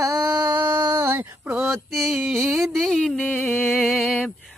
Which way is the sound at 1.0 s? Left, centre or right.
Right.